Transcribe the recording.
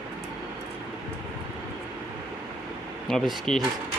अब इसकी।